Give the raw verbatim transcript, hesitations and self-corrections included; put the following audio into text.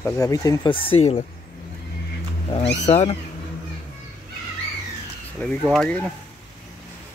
Because everything for sale. You understand? So let me go again.